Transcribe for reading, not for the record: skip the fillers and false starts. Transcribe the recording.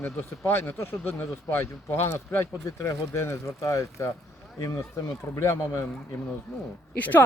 Не досипають, не то, що не досипають, погано сплять по 2-3 години, звертаються іменно з цими проблемами, іменно, ну, І що?